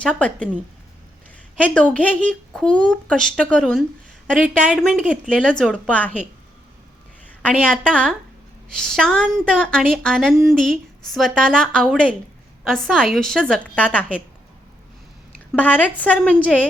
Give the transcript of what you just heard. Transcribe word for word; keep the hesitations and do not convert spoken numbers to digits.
पत्नी हे दोघेही खूप कष्ट करून रिटायरमेंट घेतलेलं जोडपं आहे आणि आता शांत आणि आनंदी, स्वतःला आवडेल असं आयुष्य जगतात आहेत. भारत सर म्हणजे.